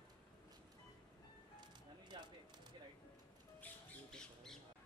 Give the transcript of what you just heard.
जानवी जी, आपके राइट में।